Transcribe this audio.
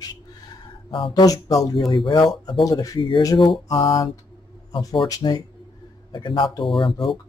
It does build really well. I built it a few years ago and unfortunately it got knocked over and broke.